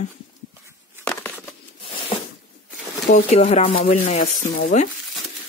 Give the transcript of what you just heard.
Полкилограмма мыльной основы.